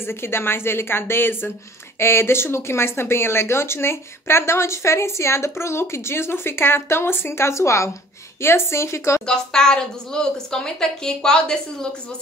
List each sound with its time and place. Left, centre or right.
0.0 s a woman's voice: left
9.2 s a woman's voice: centre